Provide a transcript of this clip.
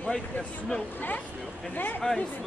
White as snow, and his eyes.